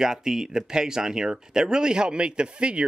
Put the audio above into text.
Got the pegs on here that really help make the figure.